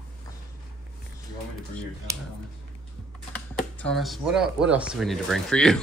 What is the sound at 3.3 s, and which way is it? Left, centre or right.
A man's voice, centre.